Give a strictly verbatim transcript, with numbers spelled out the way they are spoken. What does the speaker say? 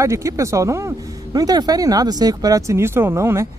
Aqui, pessoal, não, não interfere em nada se recuperar de sinistro ou não, né?